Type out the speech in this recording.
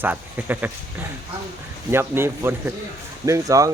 สัตว์ ยับหนีฝน หนึ่ง สอง